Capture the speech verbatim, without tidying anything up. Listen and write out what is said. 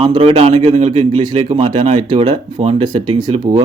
Android ആണെങ്കിൽ നിങ്ങൾക്ക് ഇംഗ്ലീഷിലേക്ക് മാറ്റാനായിട്ട് ഇവിടെ ഫോണിന്റെ സെറ്റിങ്സിൽ പോവുക.